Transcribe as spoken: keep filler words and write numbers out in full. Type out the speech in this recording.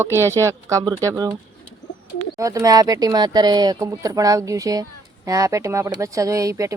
Okay છે કાબરું ટેપરું. તો તમે આ પેટીમાં અત્યારે કબૂતર પણ આવી ગયું છે ને આ પેટીમાં આપણે બચ્ચા જોઈએ એ પેટી.